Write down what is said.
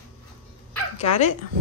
Got it?